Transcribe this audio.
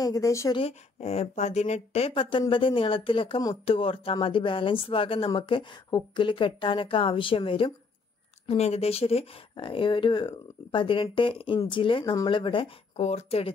ഏകദേശം ഒരു 18-19 നീളത്തിലൊക്കെ മുത്ത് കോർത്താൽ മതി. ബാലൻസ് ഭാഗം നമുക്ക് ഹുക്കിൽ കെട്ടാനൊക്കെ ആവശ്യം വരും. അങ്ങനെ ഏകദേശം ഒരു 18 ഇഞ്ചിൽ നമ്മളിവിടെ കോർത്തെടുത്തു.